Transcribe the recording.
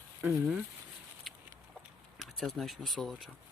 Угу. Ця значно солодша.